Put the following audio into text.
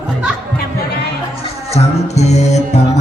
สังเคป